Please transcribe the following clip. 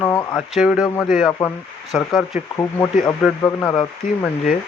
आजच्या व्हिडिओमध्ये आपण सरकारची खूप मोठी अपडेट बघणार आहोत, ती म्हणजे.